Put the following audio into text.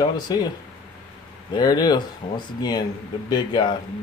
Y'all to see it. There it is. Once again, the big guy.